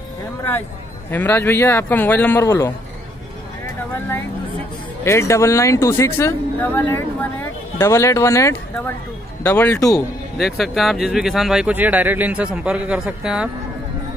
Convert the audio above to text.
हेमराज। हेमराज भैया, आपका mobile number बोलो। 9926 89926 8818 8818 22। 22। देख सकते हैं आप, जिस भी किसान भाई को चाहिए डायरेक्टली इनसे संपर्क कर सकते हैं आप।